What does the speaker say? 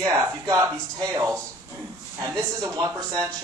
Yeah, if you've got these tails, and this is a 1%